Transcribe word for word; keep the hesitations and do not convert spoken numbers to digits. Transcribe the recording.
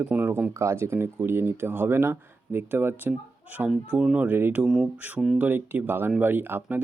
কোনো রকম কাজ এখানে করিয়ে নিতে হবে না। দেখতে পাচ্ছেন সম্পূর্ণ ready to move সুন্দর একটি বাগান বাড়ি আপনাদের।